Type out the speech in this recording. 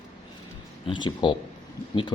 16 มิถุ